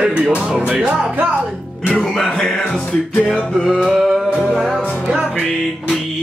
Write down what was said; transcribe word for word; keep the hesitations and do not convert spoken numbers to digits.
Maybe also later. No, Colin. Glue my hands together. Glue my hands together. Make me.